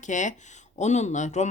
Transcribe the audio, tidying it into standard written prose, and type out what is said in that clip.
Onunla.